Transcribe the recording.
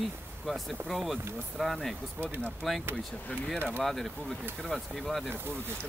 Koja se provodi od strane gospodina Plenkovića, premijera Vlade Republike Hrvatske i Vlade Republike Hrvatske.